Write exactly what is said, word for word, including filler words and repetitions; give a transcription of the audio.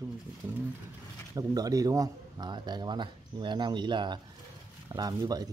cũng nó cũng đỡ đi đúng không? Đấy, đây các bác này. Nhưng mà em đang nghĩ là làm như vậy thì.